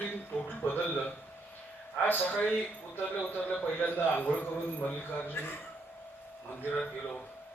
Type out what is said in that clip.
Total बदललं. आज सकाळी उतरल्या उतरल्या पहिल्यांदा आंघोळ करून मल्लिकार्जुन मंदिरात गेलो.